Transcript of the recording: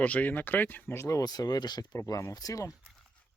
Теж її накрить, можливо, це вирішить проблему. В цілому.